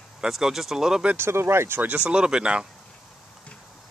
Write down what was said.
Let's go just a little bit to the right, Troy. Just a little bit now.